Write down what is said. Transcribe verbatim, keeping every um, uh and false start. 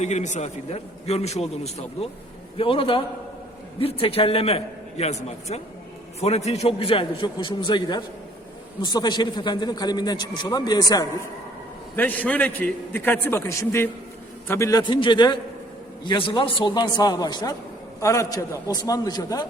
Sevgili misafirler, görmüş olduğunuz tablo ve orada bir tekerleme yazmakta. Fonetiği çok güzeldir, çok hoşumuza gider. Mustafa Şerif Efendi'nin kaleminden çıkmış olan bir eserdir. Ve şöyle ki, dikkatli bakın şimdi, tabi Latince'de yazılar soldan sağa başlar. Arapçada, Osmanlıca'da.